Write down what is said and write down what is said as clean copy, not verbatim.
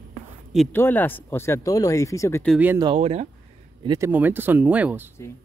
Y todas las, o sea, todos los edificios que estoy viendo ahora, en este momento son nuevos. Sí.